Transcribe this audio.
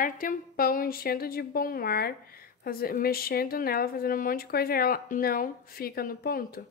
Tempão enchendo de bom ar, mexendo nela, fazendo um monte de coisa, e ela não fica no ponto.